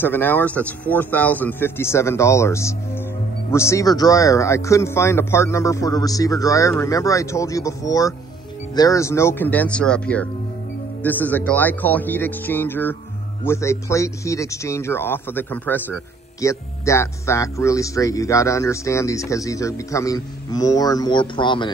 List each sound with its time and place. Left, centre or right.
0.0 s speech: centre